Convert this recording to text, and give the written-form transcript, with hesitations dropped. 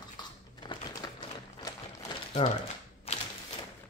All right.